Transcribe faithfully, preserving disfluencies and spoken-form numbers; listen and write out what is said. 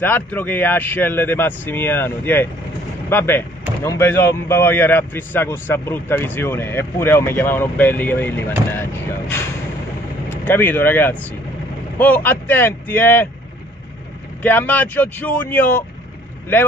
Altro che Ascel de Massimiano, tiè. Vabbè, non ve so, non ve voglio raffrissare con sta brutta visione. Eppure oh, mi chiamavano belli i capelli, mannaggia. Capito, ragazzi? Oh, attenti, eh! Che a maggio-giugno le